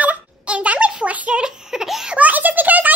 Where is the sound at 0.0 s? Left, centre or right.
Right.